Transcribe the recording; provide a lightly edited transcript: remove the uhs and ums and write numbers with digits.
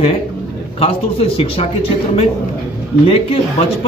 हैं, खासतौर से शिक्षा के क्षेत्र में लेके बचपन।